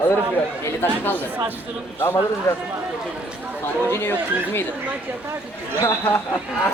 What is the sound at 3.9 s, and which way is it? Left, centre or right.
Speech, left.